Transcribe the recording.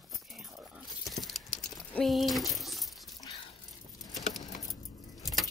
Okay, hold on. Let me just.